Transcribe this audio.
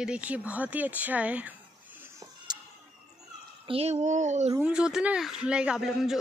ये देखिए बहुत ही अच्छा है। ये वो रूम्स होते ना, लाइक आप लोग जो।